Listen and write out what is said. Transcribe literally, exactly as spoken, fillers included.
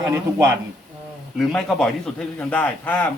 อันนี้ทุกวัน หรือไม่ก็บ่อยที่สุดที่ทำได้ ถ้า